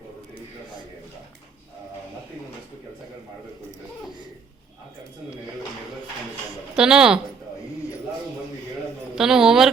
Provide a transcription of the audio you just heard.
ತ್ರಿವಿಕ್ರಮ್ ಆಗಿ ಅಂತ. ಮತ್ತೆ ಇನ್ನೊಂದಷ್ಟು ಕೆಲಸಗಳು ಮಾಡಬೇಕು ಇಂಡಸ್ಟ್ರಿ, ಆ ಕನಸನ್ನು ನೆರವೇರಿಸ್ಕೊಬೇಕು ಅಂತ. ತನು. ಬಟ್ ಇಲ್ಲಿ ಎಲ್ಲರೂ ಬಂದು ಹೇಳೋದು. ತನು, ಹೋಮ್ವರ್ಕ್.